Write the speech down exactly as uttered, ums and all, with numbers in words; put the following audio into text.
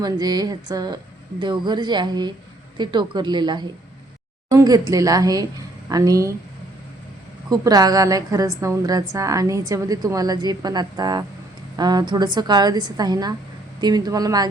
म्हणजे ह्याचं देवघर जे आहे ते टोकरलेलं आहे, घेतलेलं आहे आणि खूप राग आला आहे खरंच ना उंदराचा. आणि ह्याच्यामध्ये तुम्हाला जे पण आता थोडंसं काळं दिसत आहे ना, ते मी तुम्हाला मागे.